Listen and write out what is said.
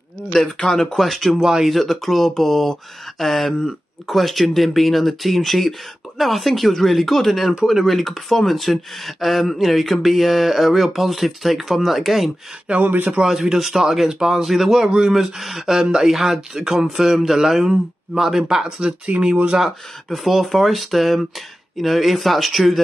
They've kind of questioned why he's at the club or questioned him being on the team sheet. But no, I think he was really good and put in a really good performance. And, you know, he can be a real positive to take from that game. You know, I wouldn't be surprised if he does start against Barnsley. There were rumours that he had confirmed a loan. Might have been back to the team he was at before Forest. You know, if that's true,